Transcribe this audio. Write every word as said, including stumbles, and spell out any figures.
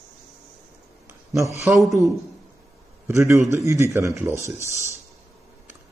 Now, how to reduce the eddy current losses?